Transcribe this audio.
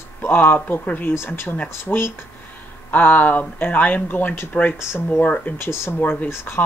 Book reviews until next week. And I am going to break some more into some more of these.